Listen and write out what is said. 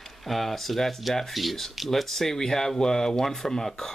So that's that fuse. Let's say we have one from a